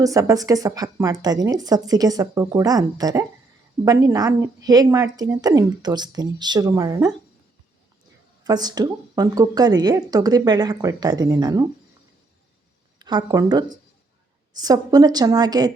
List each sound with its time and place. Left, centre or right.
0.0 s a woman's voice: centre
8.4 s a woman's voice: centre
13.0 s a woman's voice: centre